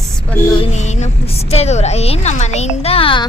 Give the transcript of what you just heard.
ಬಂದು ಇನ್ನೇನು ಇಷ್ಟೇ ದೂರ. ಏನು ನಮ್ಮ ಮನೆಯಿಂದ.